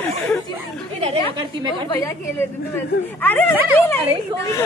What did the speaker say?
इधर मैं करती, मैं करती। भैया खेल रहे थे तो अरे अरे।